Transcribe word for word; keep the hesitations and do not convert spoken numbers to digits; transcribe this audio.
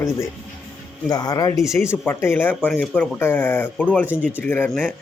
இருக்குது. இந்த அரை அடி சைஸு பட்டையில் பாருங்கள் எப்பேற்பட்ட கொடுவாள் செஞ்சு வச்சுருக்கிறாருன்னு.